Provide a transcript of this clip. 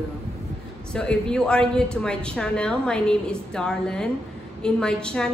So if you are new to my channel, my name is Darlyn. In my channel,